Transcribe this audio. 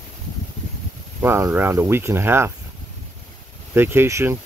Well, around a week and a half vacation.